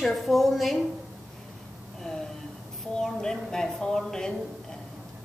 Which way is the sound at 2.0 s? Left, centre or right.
Centre.